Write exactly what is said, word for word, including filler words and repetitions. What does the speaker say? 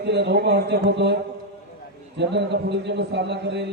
रोमहर्षक होतोय. चंद्राचा पुढील चेंडू सामना करेल.